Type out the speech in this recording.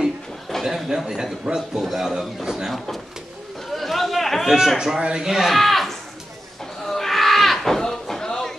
Evidently had the breath pulled out of him just now. Official trying again.